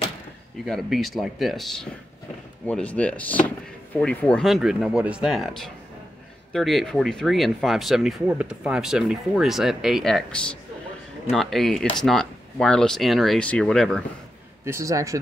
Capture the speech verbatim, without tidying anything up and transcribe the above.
You got a beast like this. What is this? forty-four hundred. Now what is that? thirty-eight forty-three and five seventy-four, but the five seventy-four is at A X. Not A, it's not wireless N or A C or whatever. This is actually